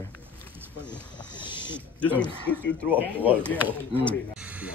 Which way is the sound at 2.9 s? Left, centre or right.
Centre.